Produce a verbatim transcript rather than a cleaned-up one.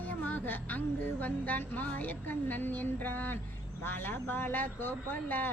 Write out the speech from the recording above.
மாயமாக அங்கு வந்தான் மாயக்கண்ணன் என்றான். பாலா பாலா கோபாலா.